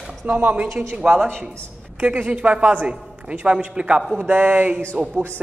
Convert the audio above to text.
Mas normalmente a gente iguala a x. O que que a gente vai fazer? A gente vai multiplicar por 10 ou por